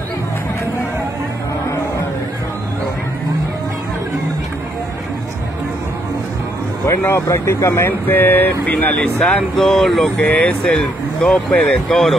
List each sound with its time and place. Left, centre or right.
6.9 s speech: left
8.1 s speech: left
8.7 s speech: centre
10.1 s speech: centre